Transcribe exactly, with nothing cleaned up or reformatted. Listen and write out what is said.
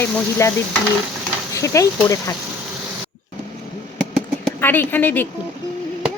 মহিলাদের দিয়ে, সেটাই করে থাকি। আর এখানে দেখুন।